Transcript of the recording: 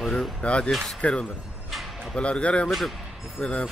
ഒരു രാജേഷ് കരുവന്തല. അപ്പോൾ എല്ലാവർക്കും അറിയാൻ പറ്റും. പിന്നെ